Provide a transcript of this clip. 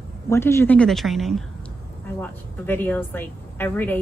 What did you think of the training? I watched the videos like every day.